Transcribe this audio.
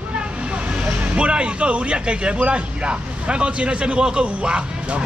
母仔鱼阁有，你也加一个母仔鱼啦。咱讲真的，啥物我阁有啊。